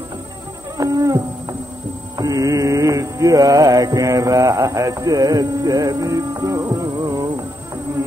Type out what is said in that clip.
Tyagaraja చరితం.